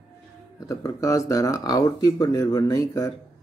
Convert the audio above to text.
अतः प्रकाश धारा आवृत्ति पर निर्भर नहीं कर।